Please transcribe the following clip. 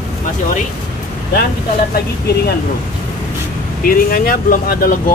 Masih ori. Dan kita lihat lagi piringan bro. Piringannya belum ada lego.